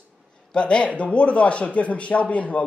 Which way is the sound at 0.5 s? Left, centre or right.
Left.